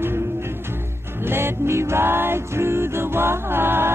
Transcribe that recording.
Let me ride through the wild.